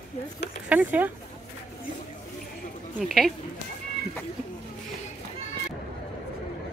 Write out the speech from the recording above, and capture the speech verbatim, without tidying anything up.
Gefällt dir? Okay.